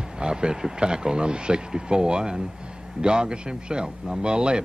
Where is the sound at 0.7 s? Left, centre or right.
Right.